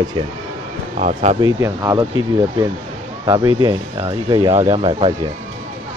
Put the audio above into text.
钱。啊，茶杯垫 Hello Kitty 的茶杯垫啊，一个也要200块钱。